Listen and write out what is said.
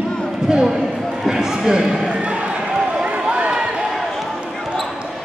Point basket.